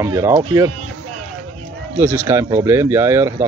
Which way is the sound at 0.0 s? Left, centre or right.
Centre.